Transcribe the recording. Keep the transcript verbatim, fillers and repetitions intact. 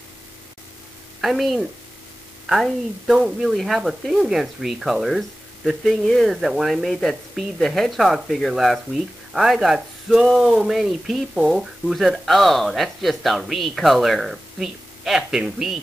I mean, I don't really have a thing against recolors. The thing is that when I made that Speed the Hedgehog figure last week, I got so many people who said, oh, that's just a recolor. The effing